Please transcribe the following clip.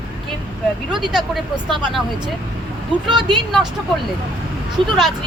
বিরোধিতা করে প্রস্তাব আনা হয়েছে। দুটো দিন নষ্ট করলেন শুধু রাজনীতি।